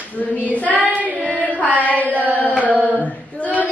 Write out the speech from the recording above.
祝你生日快乐！祝。